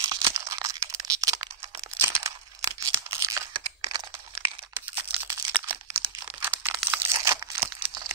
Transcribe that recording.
(no speech)